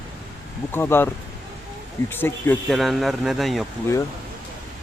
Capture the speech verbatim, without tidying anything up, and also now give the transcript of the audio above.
Bu kadar yüksek gökdelenler neden yapılıyor?